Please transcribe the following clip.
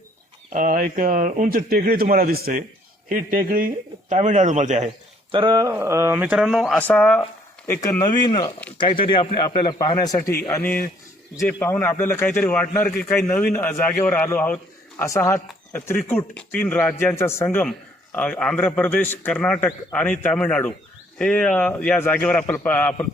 एक उंच टेकडी तुम्हाला दिसते. ही टेकडी तामिळनाडूमध्ये आहे. तर मित्रांनो, असा एक नवीन काहीतरी आपल्याला पाहण्यासाठी आणि जे पाहून आपल्याला काहीतरी वाटणार की काही नवीन जागेवर आलो आहोत, असा हा त्रिकूट, तीन राज्यांचा संगम, आंध्र प्रदेश, कर्नाटक आणि तामिळनाडू हे या जागेवर आपण.